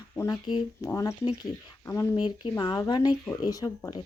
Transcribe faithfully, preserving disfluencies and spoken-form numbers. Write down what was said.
ওনাকি অনাথ নাকি, আমার মেয়ের কি মা বাবা নেই, এসব বলে।